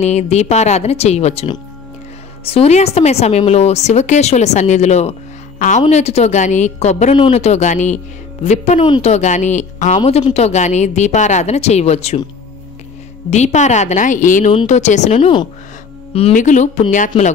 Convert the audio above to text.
దీపారాధన చేయవచ్చును. సూర్యాస్తమయ సమయంలో శివకేశవుల సన్నిధిలో ఆవు నేతితో గాని, కొబ్బరి నూనెతో గాని, విప్ప నూనెతో గాని, ఆముదంతో గాని దీపారాధన చేయవచ్చు. దీపారాధన ఏ నూనెతో చేసినను మిగులు పుణ్యాత్ముల.